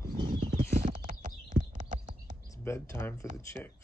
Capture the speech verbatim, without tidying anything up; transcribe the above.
It's bedtime for the chicks.